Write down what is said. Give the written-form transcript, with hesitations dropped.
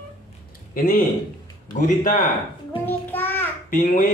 Ini gurita. Gurita. Penguin.